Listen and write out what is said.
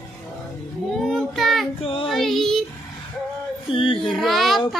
Kalimutan kahit hihirapan.